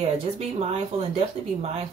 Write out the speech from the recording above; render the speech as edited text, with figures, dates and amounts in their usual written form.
Yeah, just be mindful, and definitely be mindful.